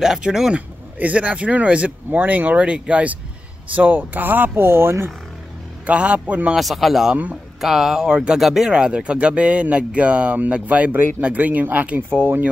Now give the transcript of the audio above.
Afternoon. Is it afternoon or is it morning already, guys? So, kahapon mga sakalam, or gagabi rather, kagabi nag-vibrate, nag-ring yung aking phone.